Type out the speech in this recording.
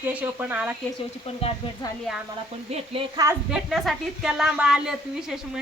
केशव पण आला, केशवची पण गाठभेट झाली, आम्हाला पण भेटले. खास भेटण्यासाठी इतक्या लांब आलेत विशेष.